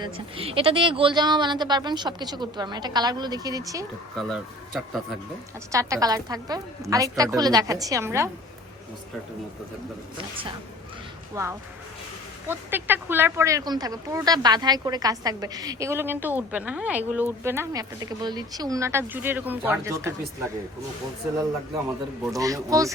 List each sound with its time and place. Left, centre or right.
0.0 s speech: centre
4.1 s speech: centre
11.4 s speech: centre
22.3 s speech: centre